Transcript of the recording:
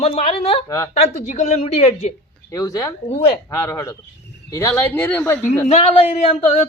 મન મારે ને તાન તું જીગર લઈને ઉડી હેડજે. એવું છે એમ? ઉવે. હારો હેડો તો. હીરા લઈ જ નહીં રે ભાઈ જીગર. ના લઈ રે એમ તો.